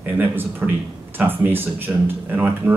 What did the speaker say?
And that was a pretty tough message, and I can